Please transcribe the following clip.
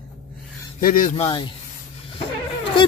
It is my